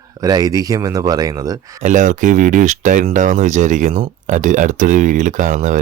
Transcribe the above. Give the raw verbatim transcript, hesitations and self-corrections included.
ഒരു ഐതിഹ്യം എന്ന് പറയുന്നത്. എല്ലാവർക്കും ഈ വീഡിയോ ഇഷ്ടമായിട്ടുണ്ടാവുമെന്ന് വിചാരിക്കുന്നു. അത് അടുത്തൊരു വീഡിയോയിൽ കാണുന്നവരെ.